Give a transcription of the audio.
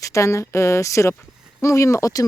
ten syrop. Mówimy o tym,